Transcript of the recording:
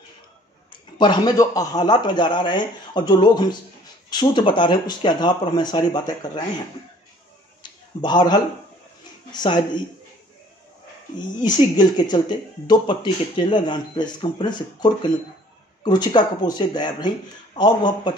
पर हमें जो हालात नजर आ रहे हैं और जो लोग हम सूत्र बता रहे हैं उसके आधार पर हमें सारी बातें कर रहे हैं। बहरहाल शायद इसी गिल के चलते दो पत्ती के trailer launch press conference खुद रुचिका कपूर से गायब रही और वह।